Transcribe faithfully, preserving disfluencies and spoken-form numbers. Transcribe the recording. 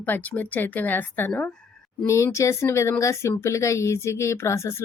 పచ్చిమిర్చి అయితే వేస్తాను. నేను చేసిన విధంగా సింపుల్గా ఈజీగా ఈ ప్రాసెస్.